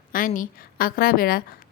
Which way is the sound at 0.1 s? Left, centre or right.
Left.